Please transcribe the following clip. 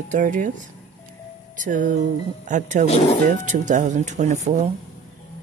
30th to October 5th, 2024.